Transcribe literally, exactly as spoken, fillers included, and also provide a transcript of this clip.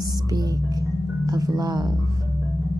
Speak of love.